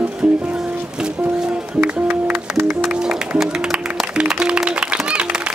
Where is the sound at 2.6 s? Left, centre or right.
Right.